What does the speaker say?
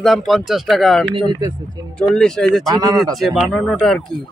দাম 50 টাকা, 40। এই যে চিনি দিচ্ছে, বানানোটা আর কি।